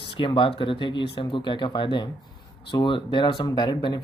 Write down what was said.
की हम बात कर रहे थे कि इससे हमको क्या क्या फ़ायदे हैं। So there are some direct benefits.